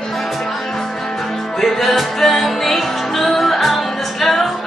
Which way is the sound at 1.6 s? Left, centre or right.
Centre.